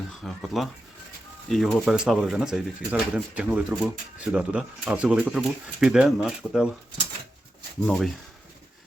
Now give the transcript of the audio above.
Котла. І його переставили вже на цей бік. І зараз будемо тягнули трубу сюди, туди. А в цю велику трубу піде наш котел новий.